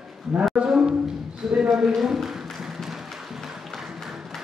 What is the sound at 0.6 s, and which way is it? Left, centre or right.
Speech, centre.